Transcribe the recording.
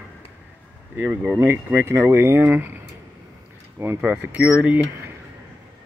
Here we go, making our way in, going past security.